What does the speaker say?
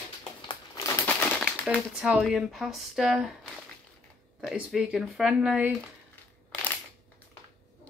Bit of Italian pasta that is vegan friendly.